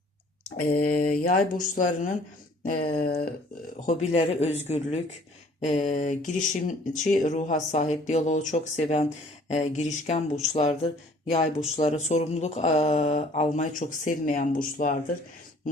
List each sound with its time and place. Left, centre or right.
0.6 s speech: left